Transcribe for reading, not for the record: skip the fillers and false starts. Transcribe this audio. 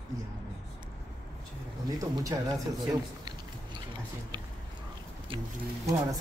Y amén. Muchas gracias. Bonito, muchas gracias. Bendiciones. Así. ¿Puedo abrazar?